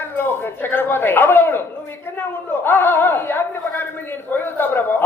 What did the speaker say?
చక్కెర పోతాయి. అవునవును. నువ్వు ఇక్కడనే ఉండు. ఆహా. ఈ యాజ్ఞ ప్రకారమే నేను పోయి వస్తా ప్రభు.